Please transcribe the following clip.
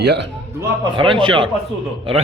Я Два по столу, Гранчар. одну посуду.